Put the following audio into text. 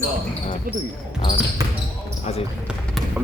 아, 아직.